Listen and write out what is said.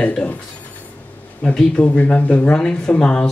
Dogs. My people remember running for miles.